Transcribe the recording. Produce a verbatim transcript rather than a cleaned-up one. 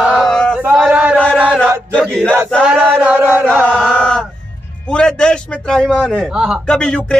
सारा रा रा रा जोगीरा सारा रा रा रा। पूरे देश में त्राहिमान है। कभी यूक्रेन।